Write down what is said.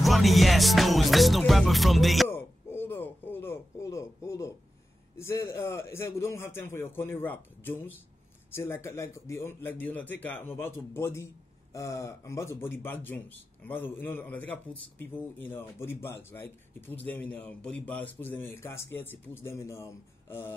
Runny ass nose. There's no rapper from the Hold up, hold up, hold up, hold up, hold up. He said we don't have time for your corny rap, Jones. Say like the Undertaker, I'm about to body bag Jones. I'm about to, you know, Undertaker puts people in body bags, like he puts them in body bags, puts them in caskets, he puts them in.